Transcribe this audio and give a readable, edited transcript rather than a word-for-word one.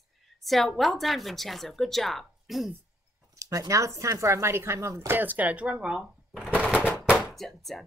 So well done, Vincenzo. Good job. All right, now it's time for our Mighty Kind Moment of the day. Let's get our drum roll. Dun, dun,